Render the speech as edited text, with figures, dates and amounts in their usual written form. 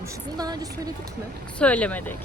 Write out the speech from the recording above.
Bunu daha önce söyledik mi? Söylemedik.